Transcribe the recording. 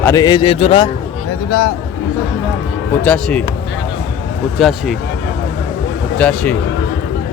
আরে এই জোড়া? 85, 85, 85।